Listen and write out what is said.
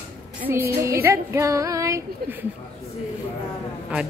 See that guy? Ah,